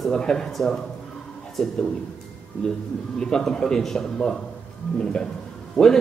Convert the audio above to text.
الحال حتى الدولي اللي كنطمحوا ليه ان شاء الله من بعد.